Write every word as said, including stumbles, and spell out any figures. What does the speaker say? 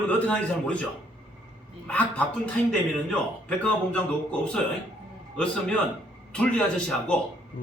어떻게 하는지 잘 모르죠. 막 바쁜 타임 되면은요, 백강화 본부장도 없고 없어요. 없으면 둘리 아저씨하고.